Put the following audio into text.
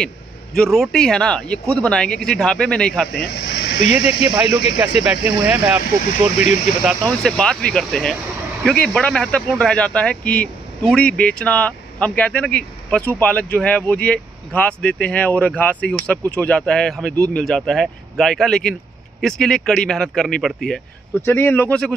जो रोटी है ना ये खुद बनाएंगे, किसी ढाबे में नहीं खाते हैं। तो ये देखिए भाई लोग ये कैसे बैठे हुए हैं। मैं आपको कुछ और वीडियो इनकी बताता हूँ, इनसे बात भी करते हैं, क्योंकि बड़ा महत्वपूर्ण रह जाता है कि तूड़ी बेचना। हम कहते हैं ना कि पशुपालक जो है वो जी घास देते हैं और घास से ही वो सब कुछ हो जाता है, हमें दूध मिल जाता है गाय का, लेकिन इसके लिए कड़ी मेहनत करनी पड़ती है। तो चलिए इन लोगों से कुछ।